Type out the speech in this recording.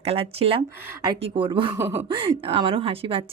কালাচ্ছিলাম, আর কি করব, আমারও হাসি পাচ্ছে।